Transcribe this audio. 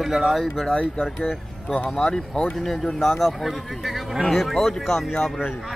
लड़ाई भिड़ाई करके तो हमारी फौज ने, जो नागा फौज थी, ये फौज कामयाब रही।